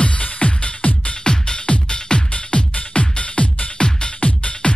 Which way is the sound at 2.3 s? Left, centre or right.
Left.